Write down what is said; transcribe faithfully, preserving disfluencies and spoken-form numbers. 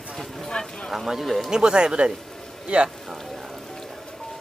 Lama juga ya. Ini buat saya udah nih. Iya. Oh, ya.